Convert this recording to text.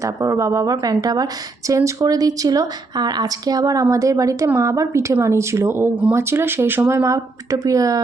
তারপর ওর বাবা আবার প্যান্টটা আবার চেঞ্জ করে দিচ্ছিল। আর আজকে আবার আমাদের বাড়িতে মা আবার পিঠে বানিয়েছিল, ও ঘুমাচ্ছিল সেই সময় মা।